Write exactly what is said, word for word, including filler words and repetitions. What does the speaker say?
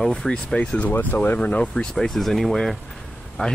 No free spaces whatsoever, no free spaces anywhere. I